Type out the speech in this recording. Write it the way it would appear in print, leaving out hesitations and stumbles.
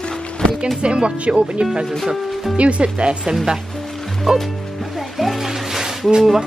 You can sit and watch you open your presents up. You sit there, Simba. Oh. Ooh, what?